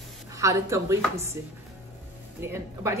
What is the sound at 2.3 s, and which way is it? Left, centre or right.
Speech, centre.